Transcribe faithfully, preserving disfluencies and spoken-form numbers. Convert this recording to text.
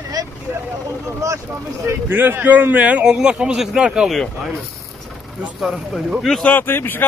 Hepsi olgunlaşmamış zeytin. Güneş görmeyen olgunlaşmamış zeytinler kalıyor. Aynen. Üst tarafta yok. Üst tarafta hiçbir şey.